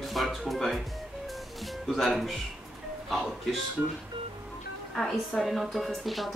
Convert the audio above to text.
Fortes, convém usarmos algo que as segure. Ah, e sorry, não estou a facilitar o